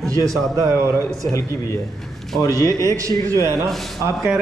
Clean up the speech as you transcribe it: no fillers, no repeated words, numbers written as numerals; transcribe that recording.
ये सादा है और इससे हल्की भी है। और ये एक शीट जो है ना, आप कह रहे।